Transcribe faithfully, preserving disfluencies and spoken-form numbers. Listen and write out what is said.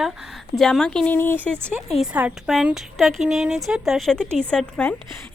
জামা কিনে নিয়ে এসেছে, এই শার্ট প্যান্টটা কিনে এনেছে, তার সাথে T shirt pant.